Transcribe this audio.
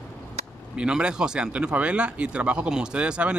Mi nombre es José Antonio Favela y trabajo, como ustedes saben,